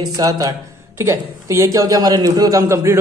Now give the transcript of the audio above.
7 8, ठीक है। तो ये क्या हो गया, हमारा न्यूट्रल काम कंप्लीट।